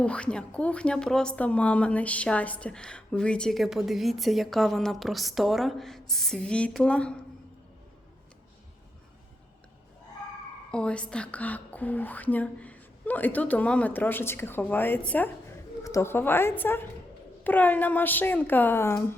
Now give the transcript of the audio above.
Кухня, кухня просто мамине щастя. Ви тільки подивіться, яка вона простора, світла. Ось така кухня. Ну і тут у мами трошечки ховається. Хто ховається? Пральна машинка.